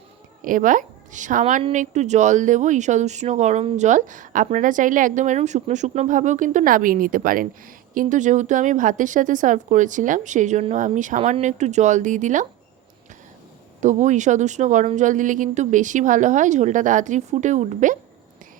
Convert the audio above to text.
এবার সামান্য একটু জল দেবো, ঈষদুষ্ণ গরম জল। আপনারা চাইলে একদম এরকম শুকনো শুকনোভাবেও কিন্তু নামিয়ে নিতে পারেন, কিন্তু যেহেতু আমি ভাতের সাথে সার্ভ করেছিলাম সেই জন্য আমি সামান্য একটু জল দিয়ে দিলাম। তবু ঈষদুষ্ণ গরম জল দিলে কিন্তু বেশি ভালো হয়, ঝোলটা তাড়াতাড়ি ফুটে উঠবে।